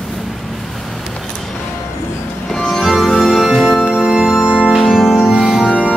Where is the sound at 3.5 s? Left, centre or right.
Centre.